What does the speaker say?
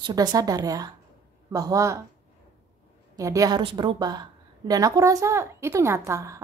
Sudah sadar ya bahwa ya dia harus berubah. Dan aku rasa itu nyata.